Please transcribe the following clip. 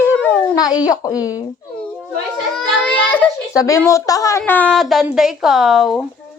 Mo, naiyak eh. Versus Dariana, she's Sabi mo, tahan na, danda ikaw.